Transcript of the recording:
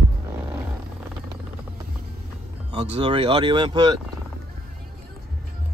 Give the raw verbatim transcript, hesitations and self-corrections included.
Auxiliary audio input.